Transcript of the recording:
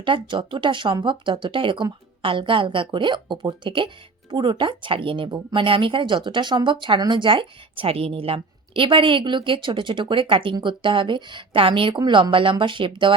যতটা সম্ভব ততটা এরকম আলগা আলগা করে ওপর থেকে পুরোটা ছাড়িয়ে নেব। মানে আমি এখানে যতটা সম্ভব ছাড়ানো যায় ছাড়িয়ে নিলাম। এবারে এগুলোকে ছোট ছোট করে কাটিং করতে হবে। তা আমি এরকম লম্বা লম্বা শেপ দেওয়া।